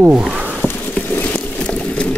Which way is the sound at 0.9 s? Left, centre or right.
Left.